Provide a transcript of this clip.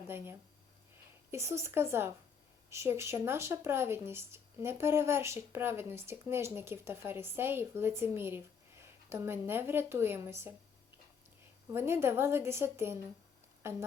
Ісус сказав, що якщо наша праведність не перевершить праведності книжників та фарисеїв, лицемірів, то ми не врятуємося. Вони давали десятину, а